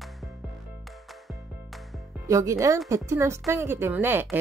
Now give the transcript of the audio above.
여기는 베트남 식당이기 때문에